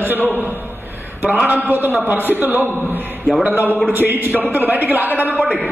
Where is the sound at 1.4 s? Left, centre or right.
Right.